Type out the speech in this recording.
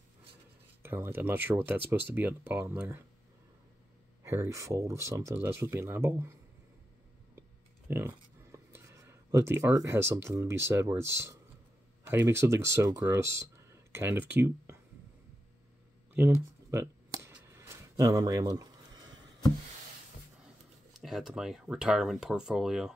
Kind of like, I'm not sure what that's supposed to be at the bottom there. Hairy fold of something. Is that supposed to be an eyeball? Yeah. But the art has something to be said where it's, how do you make something so gross kind of cute? You know? But, I don't know, I'm rambling. Add to my retirement portfolio.